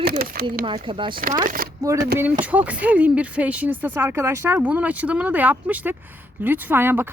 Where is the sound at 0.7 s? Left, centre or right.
Right.